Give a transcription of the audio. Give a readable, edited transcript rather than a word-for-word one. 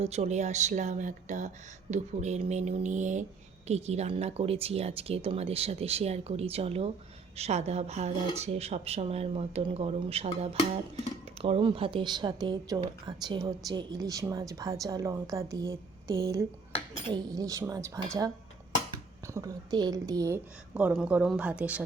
চলে আসলাম একটা দুপুরের মেনু নিয়ে। কী কী রান্না করেছি আজকে তোমাদের সাথে শেয়ার করি, চলো। সাদা ভাত আছে সব সময়ের মতন, গরম সাদা ভাত। গরম ভাতের সাথে আছে হচ্ছে ইলিশ মাছ ভাজা, লঙ্কা দিয়ে তেল। এই ইলিশ মাছ ভাজা তেল দিয়ে গরম গরম ভাতের সাথে।